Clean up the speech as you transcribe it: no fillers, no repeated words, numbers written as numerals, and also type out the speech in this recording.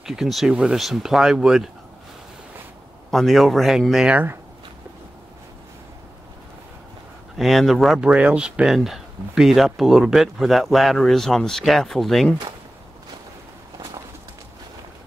You can see where there's some plywood on the overhang there. And the rub rail's been beat up a little bit where that ladder is on the scaffolding.